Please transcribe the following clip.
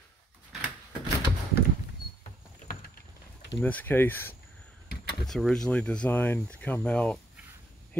In this case, it's originally designed to come out.